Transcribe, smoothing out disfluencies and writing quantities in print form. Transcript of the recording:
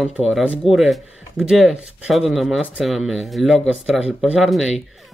Oraz góry, gdzie z przodu na masce mamy logo Straży Pożarnej.